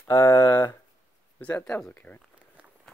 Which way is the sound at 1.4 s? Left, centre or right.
Left.